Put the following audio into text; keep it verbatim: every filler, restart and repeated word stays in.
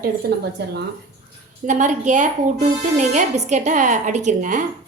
எடுத்து நம்ம வச்சிடலாம். இந்த மாதிரி கேப் விட்டு விட்டு நீங்கள் பிஸ்கெட்டை அடிக்கிறங்க.